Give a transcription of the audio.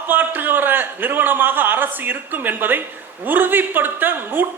காப்பாற்றுகிற நிறுவனமாக அரசு இருக்கும் என்பதை உறுதிப்படுத்த.